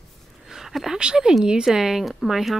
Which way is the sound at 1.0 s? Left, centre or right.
Centre.